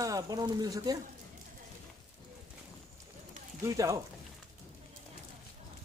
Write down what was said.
बनाउनु मिल्छ त्यहाँ? दुईटा हो।